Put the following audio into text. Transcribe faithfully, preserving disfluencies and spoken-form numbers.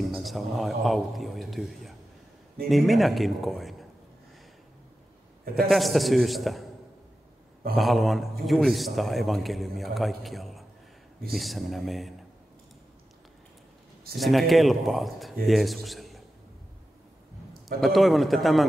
Sisimmänsä on autio ja tyhjä. Niin minäkin koen. Ja tästä syystä mä haluan julistaa evankeliumia kaikkialla, missä minä meen. Sinä kelpaat Jeesukselle. Mä toivon, että tämän